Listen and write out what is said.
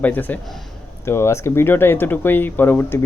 পাইতেছে। তো আজকে ভিডিওটা এতটুকুই, পরবর্তী।